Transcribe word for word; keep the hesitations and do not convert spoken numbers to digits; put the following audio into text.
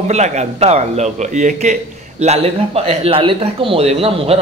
Hombres la cantaban, loco. Y es que la letra, la letra es como de una mujer.